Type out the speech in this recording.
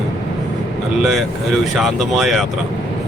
നല്ല ഒരു ശാന്തമായ യാത്ര.